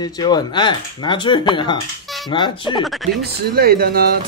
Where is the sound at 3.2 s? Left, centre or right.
Right.